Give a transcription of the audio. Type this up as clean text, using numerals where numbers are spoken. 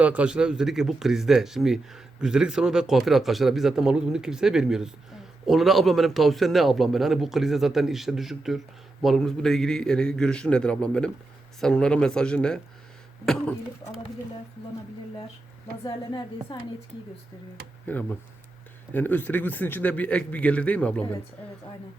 Arkadaşlar özellikle bu krizde şimdi güzellik salonu ve kuaför arkadaşlar biz zaten malum bunu kimseye vermiyoruz. Evet. Onlara ablam benim tavsiyen ne ablam benim? Hani bu krizde zaten işte düşüktür. Malumunuz bununla ilgili yani görüşün nedir ablam benim? Sen onlara mesajın ne? Yani gelip alabilirler, kullanabilirler. Lazerle neredeyse aynı etkiyi gösteriyor. Yani ablam. Yani üstelik bu sizin için de bir ek bir gelir değil mi ablam benim? Evet, aynen.